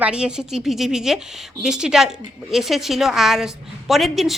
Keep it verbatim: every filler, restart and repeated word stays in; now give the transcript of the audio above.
বাড়ি এসেছি ভিজে ভিজে, বৃষ্টিটা এসেছিলো। আর পরের দিন।